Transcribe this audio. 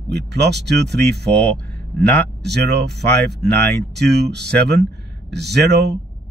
With +234 9059270.